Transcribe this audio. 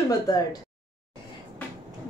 Method.